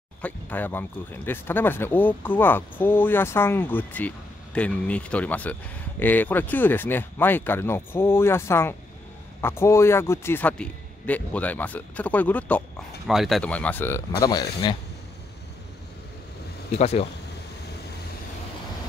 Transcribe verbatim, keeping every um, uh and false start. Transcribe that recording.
はい、タヤバームクーヘンです。ただいまですね、大桑高野山口店に来ております。えー、これは旧ですね、マイカルの高野山、あ、高野口サティでございます。ちょっとこれぐるっと回りたいと思います。まだまだですね。行かせよう。